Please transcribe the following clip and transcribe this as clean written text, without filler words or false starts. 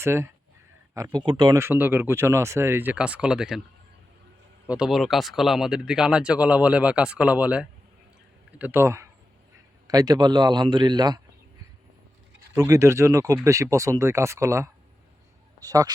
আর পুকুরটা অনেক সুন্দর করে গুছানো আছে। এই যে কাঁচকলা দেখেন, কত বড় কাঁচকলা। আমাদের দিকে আনাজ্য কলা বলে বা কাঁচকলা বলে। এটা তো খাইতে পারলেও আলহামদুলিল্লাহ। রুগীদের জন্য খুব বেশি পছন্দ এই কাঁচকলা। শাক।